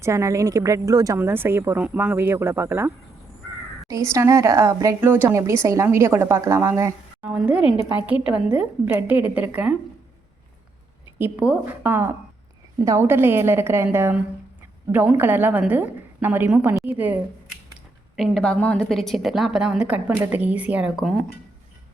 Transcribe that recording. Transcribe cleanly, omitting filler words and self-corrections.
Channel. இன்றைக்கி bread gulab jamun தான் செய்ய போகிறோம். வாங்க வீடியோக்குள்ளே பார்க்கலாம். டேஸ்டான பிரெட் குலோப் ஜாமுன் எப்படி செய்யலாம் வீடியோக்குள்ளே பார்க்கலாம் வாங்க. நான் வந்து 2 பேக்கெட் வந்து ப்ரெட் எடுத்திருக்கேன். இப்போது இந்த அவுட்டர் லேயரில் இருக்கிற இந்த ப்ரௌன் கலர்லாம் வந்து நம்ம ரிமூவ் பண்ணி இது 2 பாகமாக வந்து பிரித்து எடுத்துக்கலாம். அப்போ தான் வந்து கட் பண்ணுறதுக்கு ஈஸியாக இருக்கும்.